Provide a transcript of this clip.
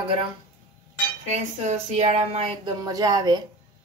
ગરમ ફ્રેન્ડ્સ, શિયાળામાં એકદમ મજા આવે.